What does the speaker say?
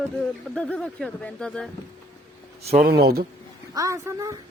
Dadı bakıyordu ben dadı. Sonra ne oldu? Aa sana.